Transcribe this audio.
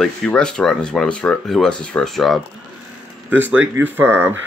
Lakeview Restaurant is one of his first, who was his first job. This Lakeview Farm.